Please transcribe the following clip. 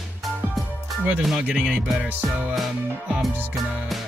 Weather's not getting any better, so I'm just gonna